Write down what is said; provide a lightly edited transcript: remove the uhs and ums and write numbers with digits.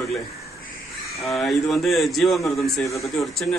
இது வந்து ஜீவாமிர்தம் செய்யறத பத்தி ஒரு சின்ன